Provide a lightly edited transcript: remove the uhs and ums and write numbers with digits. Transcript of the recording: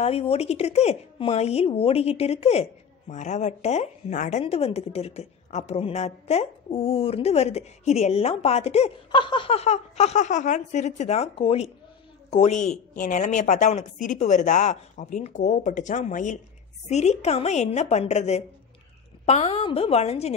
ஓடிக்கிட்டு இருக்கு, மயில் ஓடிக்கிட்டு இருக்கு, மரவட்டை நடந்து வந்துக்கிட்டு இருக்கு, அப்புறம் நத்தை ஊர்ந்து வருது. இது எல்லாம் பார்த்துட்டு ஹஹஹஹா ஹஹஹான்னு சிரிச்சுதான் கோழி. கோழி, என் நிலைமைய பார்த்தா உனக்கு சிரிப்பு வருதா அப்படின்னு கோவப்பட்டுச்சான் மயில். சிரிக்காம என்ன பண்றது? பாம்பு வளைஞ்சு.